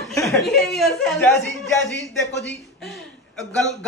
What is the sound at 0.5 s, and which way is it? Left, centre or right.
Speech, centre.